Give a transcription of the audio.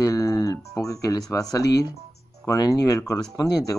El Poké que les va a salir con el nivel correspondiente.